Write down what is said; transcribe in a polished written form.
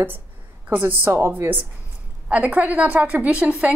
Because it's so obvious. And the credit and attribution thing.